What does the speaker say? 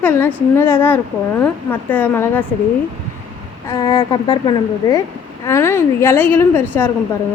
பூக்கள்லாம் சின்னதாக தான் இருக்கும் மற்ற மிளகா செடி கம்பேர் பண்ணும்போது. ஆனால் இந்த இலைகளும் பெருசாக இருக்கும் பாருங்கள்.